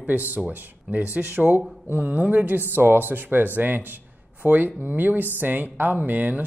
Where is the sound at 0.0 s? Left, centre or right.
Right.